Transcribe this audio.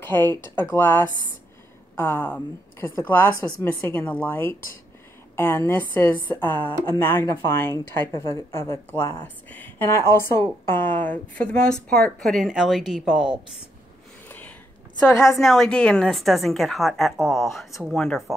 Locate a glass because the glass was missing in the light, and this is a magnifying type of a glass. And I also, for the most part, put in LED bulbs. So it has an LED and this doesn't get hot at all. It's wonderful.